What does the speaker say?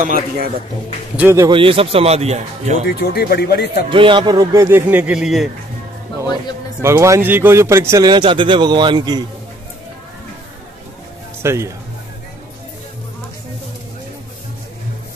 समाधियां हैं बच्चों। जी देखो ये सब समाधियां हैं, छोटी छोटी बड़ी बड़ी सब जो यहाँ पर रुक गए देखने के लिए। भगवान जी को जो परीक्षा लेना चाहते थे भगवान की। सही है।